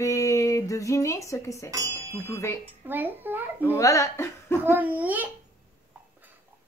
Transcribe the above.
Deviner ce que c'est. Vous pouvez. Voilà. Voilà. Premier.